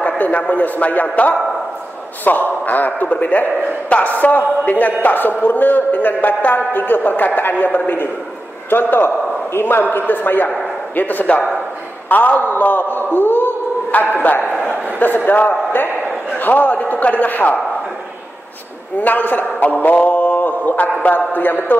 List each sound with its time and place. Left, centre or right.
0.0 s a man's voice: left
14.5 s a sound: left
15.0 s a man's voice: left
18.9 s speech: left